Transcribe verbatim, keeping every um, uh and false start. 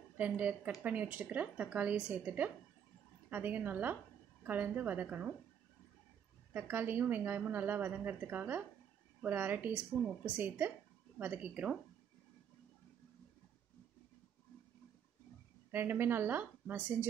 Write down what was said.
ரெண்டு கட் பண்ணி வச்சுருக்கிற தக்காளியை சேர்த்துட்டு அதையும் நல்லா கலந்து வதக்கணும். தக்காளியும் வெங்காயமும் நல்லா வதங்கிறதுக்காக ஒரு அரை டீஸ்பூன் உப்பு சேர்த்து வதக்கிக்கிறோம். ரெண்டுமே நல்லா மசிஞ்சு.